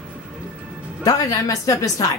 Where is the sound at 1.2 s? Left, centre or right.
Left.